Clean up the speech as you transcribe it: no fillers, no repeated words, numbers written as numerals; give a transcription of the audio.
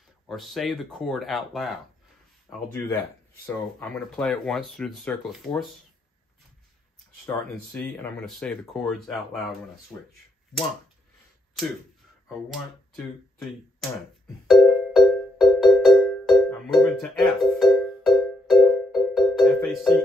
Or say the chord out loud. I'll do that. So I'm going to play it once through the circle of fourths, starting in C, and I'm going to say the chords out loud when I switch. 1, 2, 1, 2, 3, and. I'm moving to F. F, A, C,